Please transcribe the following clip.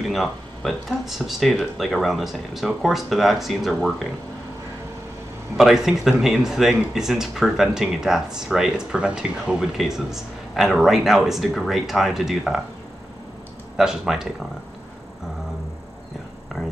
Up, but deaths have stayed at like around the same. So of course the vaccines are working. But I think the main thing isn't preventing deaths, right? It's preventing COVID cases. And right now isn't a great time to do that. That's just my take on it. Yeah, all right.